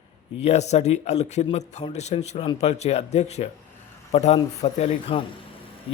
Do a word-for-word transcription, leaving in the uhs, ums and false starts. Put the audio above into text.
यासाठी अल खिदमत फाउंडेशन शिरानपालचे अध्यक्ष पठाण फतेह अली खान.